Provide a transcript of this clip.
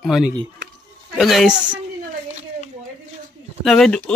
হয় নেকি? গাইছ, তাকেতো।